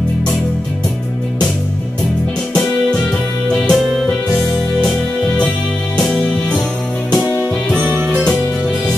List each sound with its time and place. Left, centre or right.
2.5 s music: centre
5.9 s music: centre
7.8 s music: right